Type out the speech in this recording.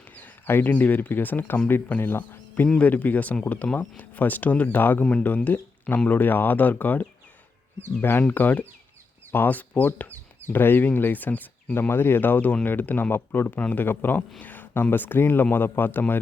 Identity verification complete பண்ணிடலாம். பின் verification கொடுத்தோமா, first வந்து document வந்து நம்மளுடைய Aadhaar card, PAN card, passport, driving licence இந்த மாதிரி ஏதாவது ஒன்று எடுத்து நம்ம அப்லோட் பண்ணதுக்கப்புறம் நம்ம ஸ்க்ரீனில் மொதல் பார்த்த மாதிரி.